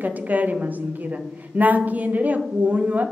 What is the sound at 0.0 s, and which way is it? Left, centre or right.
A woman's voice, right.